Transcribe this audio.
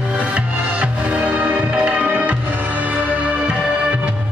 (no speech)